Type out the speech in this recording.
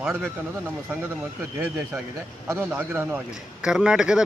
ಮಾಡಬೇಕನ್ನೋದು ನಮ್ಮ ಸಂಘದ ಮುಖ್ಯ ಧ್ಯೇಯೋದ್ದೇಶ ಆಗಿದೆ. ಅದೊಂದು ಆಗ್ರಹನೂ ಆಗಿದೆ. ಕರ್ನಾಟಕದ.